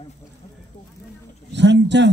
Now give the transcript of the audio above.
상장.